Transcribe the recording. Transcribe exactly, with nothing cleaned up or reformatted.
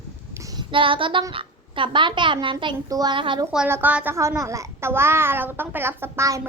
เดี๋ยวเราก็ต้องกลับบ้านไปอาบน้ำแต่งตัวนะคะ ทุกคนแล้วก็จะเข้านอนแหละ แต่ว่าเราก็ต้องไปรับ spy.